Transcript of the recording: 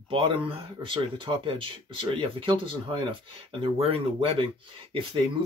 bottom, or sorry, the top edge, sorry, yeah, if the kilt isn't high enough and they're wearing the webbing, if they move